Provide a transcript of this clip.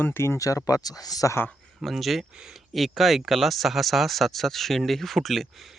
3, 4, 5, 6, म्हणजे एका एकाला 6 6 7 7 शेंडे हे फुटले.